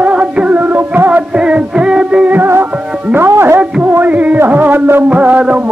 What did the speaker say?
دلربا ڪنهن کي ڏيان، ناهي ڪوئي حال محرم.